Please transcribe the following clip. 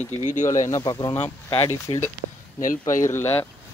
இன்றைக்கி வீடியோவில் என்ன பார்க்குறோன்னா, பேடி ஃபீல்டு நெல் பயிரில்.